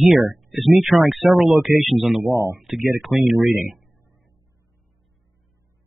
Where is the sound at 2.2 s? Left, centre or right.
Right.